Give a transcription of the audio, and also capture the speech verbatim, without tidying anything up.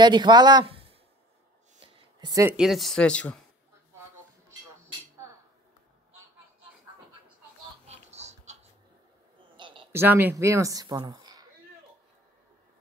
Edi, hvala. Se, idete sledeću. Žao mi je, vidimo se ponovo.